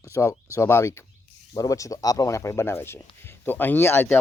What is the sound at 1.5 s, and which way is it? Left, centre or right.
Speech, left.